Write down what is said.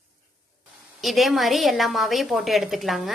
இதே மாதிரி எல்லா மாவையும் போட்டு எடுத்துக்கலாங்க.